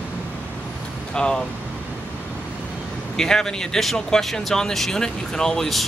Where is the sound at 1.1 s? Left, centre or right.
Centre.